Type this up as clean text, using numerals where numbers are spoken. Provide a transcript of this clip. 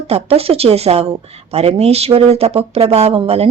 తపస్సు చేశావు. పరమేశ్వరుడి తపఃప్రభావం వలన.